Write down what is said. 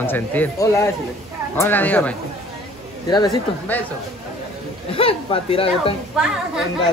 Consentir. Hola, decirle. Hola, dígame. Tira besito. Un beso. Para tirar, están.